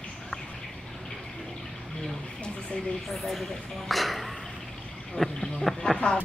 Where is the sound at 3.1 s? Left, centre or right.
Centre.